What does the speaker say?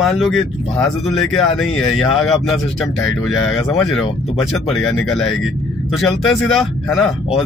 मान लो कि वहां से तो लेके आना ही है, यहाँ का अपना सिस्टम टाइट हो जाएगा, समझ रहे हो, तो बचत बढ़िया निकल आएगी। तो चलते हैं सीधा, है ना, और।